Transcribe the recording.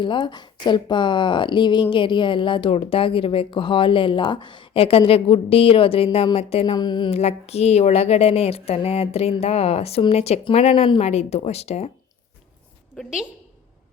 ಸ್ವಲ್ಪ living area ಎಲ್ಲ ದೊಡ್ಡದಾಗಿರಬೇಕು, ಹಾಲೆಲ್ಲ. ಯಾಕಂದರೆ ಗುಡ್ಡಿ ಇರೋದ್ರಿಂದ ಮತ್ತು ನಮ್ಮ ಲಕ್ಕಿ ಒಳಗಡೆನೇ ಇರ್ತಾನೆ. ಅದರಿಂದ ಸುಮ್ಮನೆ ಚೆಕ್ ಮಾಡೋಣ ಅಂತ ಮಾಡಿದ್ದು ಅಷ್ಟೇ. ಗುಡ್ಡಿ.